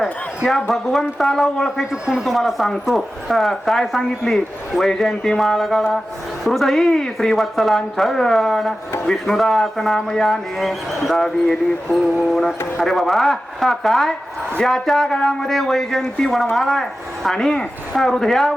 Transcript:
या भगवंताला ओळखायची खूण तुम्हाला सांगतो. काय सांगितली? वैजयंती माळगळा हृदयी श्रीवत्सलांछन विष्णुदास नाम याने दावियली खूण. अरे बाबा, काय ज्याच्या गळ्यामध्ये वैजयंती वनमाळ आहे आणि हृदया.